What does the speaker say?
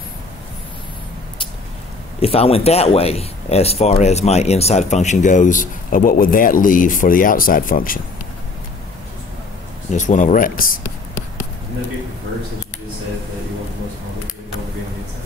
If I went that way, as far as my inside function goes, what would that leave for the outside function? Just 1 over x. Wouldn't that be preferred since you just said that you want the most complicated one to be on the inside?